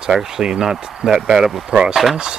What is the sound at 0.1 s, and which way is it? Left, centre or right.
Speech, centre.